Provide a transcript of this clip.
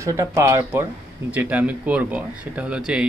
অংশটা পাওয়ার পর যেটা আমি করব সেটা হলো যে এই